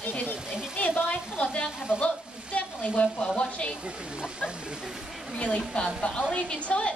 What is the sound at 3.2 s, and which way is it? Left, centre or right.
Speech, left.